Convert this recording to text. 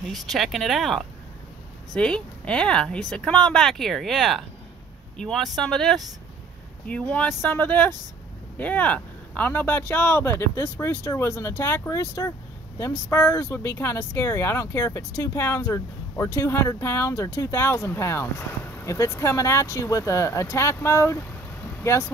He's checking it out. See? Yeah. He said, come on back here. Yeah. You want some of this? You want some of this? Yeah. I don't know about y'all, but if this rooster was an attack rooster, them spurs would be kind of scary. I don't care if it's 2 pounds or 200 pounds or 2,000 pounds. If it's coming at you with a attack mode, guess